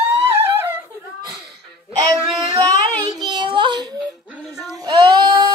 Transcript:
Everybody keep on. Oh.